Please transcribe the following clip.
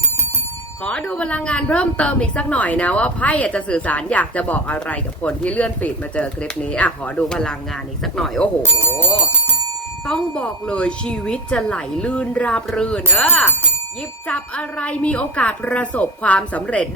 ขอดูพลังงานเพิ่มเติมอีกสักหน่อยนะว่าไพ่อยากจะสื่อสารอยากจะบอกอะไรกับคนที่เลื่อนฟีดมาเจอคลิปนี้อ่ะขอดูพลังงานอีกสักหน่อยโอ้โห ต้องบอกเลยชีวิตจะไหลลื่นราบรื่นหยิบจับอะไรมีโอกาสประสบความสำเร็จ